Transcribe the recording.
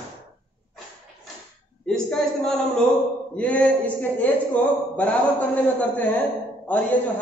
इसका इस्तेमाल हम लोग ये इसके एज को बराबर करने में करते हैं। और ये जो।